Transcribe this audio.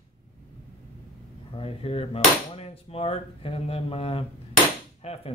Right here at my 1 inch mark, and then my half inch.